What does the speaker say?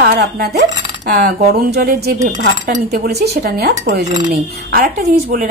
আর আপনাদের গরম জলের যে ভাপটা নিতে বলেছি সেটা নেওয়ার প্রয়োজন নেই। আর একটা জিনিস বলে